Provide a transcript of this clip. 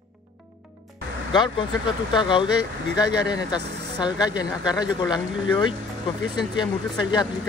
Gaur kontzertatuta gaude bidaiarien eta salgaien garraioko langileoi koefiziente murriztailea.